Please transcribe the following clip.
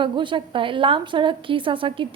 बघू शकताय, लांब सडक खीस असा किती.